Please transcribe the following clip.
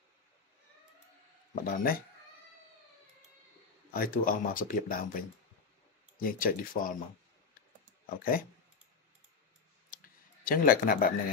មកដល់នេះឲ្យតួអង្គមកសភាពដើមវិញយើងចុច default មក។ OK អញ្ចឹងលក្ខណៈបែបហ្នឹង។